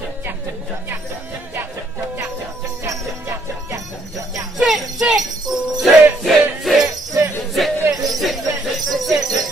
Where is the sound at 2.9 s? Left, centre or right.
Right.